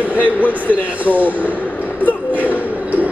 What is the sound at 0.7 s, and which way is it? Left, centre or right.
Speech, right.